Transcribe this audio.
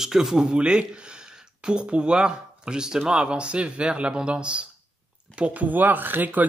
Ce que vous voulez pour pouvoir justement avancer vers l'abondance, pour pouvoir récolter.